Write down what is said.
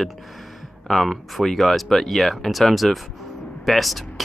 For you guys. But yeah, in terms of best